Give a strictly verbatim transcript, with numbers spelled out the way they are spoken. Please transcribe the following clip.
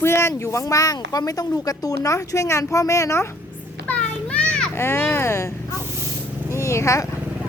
พื่อนอยู่ว่างๆ ก็ไม่ต้องดูการ์ตูนเนาะช่วยงานพ่อแม่เนาะ สบายมาก เออ นี่ครับ